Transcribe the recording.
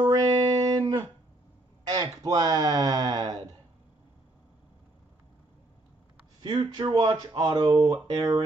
Ekblad. Future Watch Auto, Aaron.